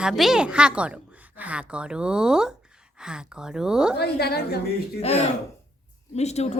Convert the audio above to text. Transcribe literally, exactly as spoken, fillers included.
খাবে? হা করো, হা করো, হা করো। মিষ্টি দাও। মিষ্টি উঠো।